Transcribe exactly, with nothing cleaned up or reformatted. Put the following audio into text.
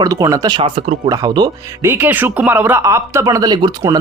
ಪಡೆದುಕೊಂಡಂತ ಶಾಸಕರು ಕೂಡ ಹೌದು. ಡಿ ಕೆ ಶಿವಕುಮಾರ್ ಅವರ ಆಪ್ತ ಬಣದಲ್ಲಿ ಗುರುತಿಸಿಕೊಂಡಂತ.